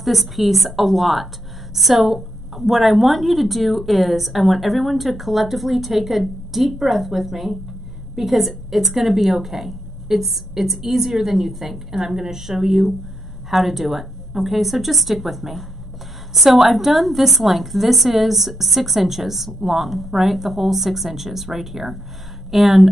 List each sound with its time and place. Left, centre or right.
0.0 s a woman's voice: centre